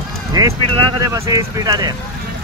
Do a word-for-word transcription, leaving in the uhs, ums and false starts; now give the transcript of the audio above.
ये स्पीड रख दे बस, ये स्पीड आ दे।